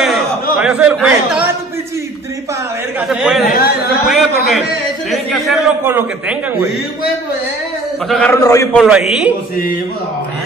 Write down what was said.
No, yo soy el juez. Ahí estaba tu pinche tripa, la verga. No se puede, no se puede porque tienen que hacerlo con lo que tengan, güey. Sí, güey, pues. Vas a agarrar un rollo y ponlo ahí. Pues sí, pues.